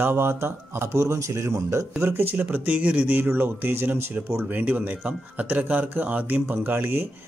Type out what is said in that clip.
ഉണ്ടാവാത്ത അപൂർവം ചിലരുമുണ്ട്. ഇവർക്ക് ചില പ്രത്യേക രീതിയിലുള്ള ഉത്തേജനം ചിലപ്പോൾ വേണ്ടി വന്നേക്കാം. അത്തരക്കാർക്ക് ആദ്യം പങ്കാളിയെ